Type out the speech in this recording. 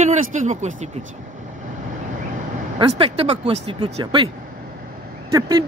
Nu respecti, mă, Constituția? Respectă, mă, Constituția. Păi, te plimbi.